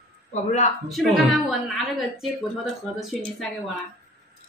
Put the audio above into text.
我不知道，是不是刚才我拿这个接骨头的盒子去，你塞给我了？